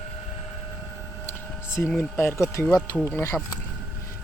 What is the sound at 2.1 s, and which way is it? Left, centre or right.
Speech, left.